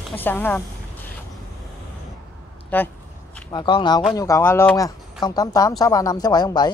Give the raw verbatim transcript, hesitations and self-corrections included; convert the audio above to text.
Máy xăng hả anh? Đây, bà con nào có nhu cầu alo nha, không tám tám sáu ba năm sáu bảy không bảy.